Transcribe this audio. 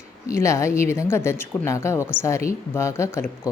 ఇలా ఈ విధంగా దంచుకున్నాక ఒకసారి బాగా కలుపుకోవాలి.